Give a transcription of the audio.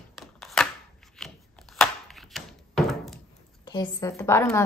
Okay, so at the bottom